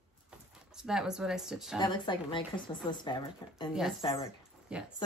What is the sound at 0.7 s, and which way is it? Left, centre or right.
Speech, centre.